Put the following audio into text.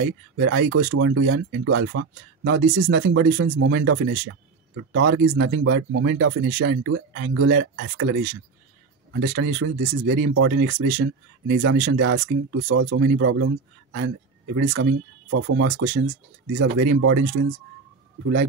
Where I equals to 1 to n into alpha. Now this is nothing but, students, moment of inertia. So torque is nothing but moment of inertia into angular acceleration. Understanding, students? This is very important expression in examination. They are asking to solve so many problems, and if it is coming for 4 marks questions, these are very important, students. If you like.